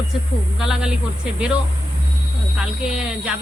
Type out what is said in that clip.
করছে, খুব গালাগালি করছে, বেরো, কালকে যাবে।